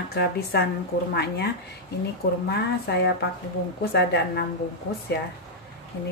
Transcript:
Kehabisan kurmanya. Ini kurma saya pakai bungkus, ada 6 bungkus ya. Ini.